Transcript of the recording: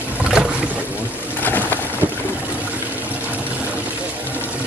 One.